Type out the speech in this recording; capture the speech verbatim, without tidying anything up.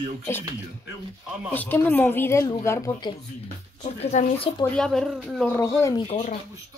Es, es que me moví del lugar porque, porque también se podía ver lo rojo de mi gorra.